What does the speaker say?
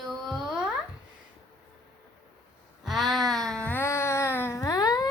હા.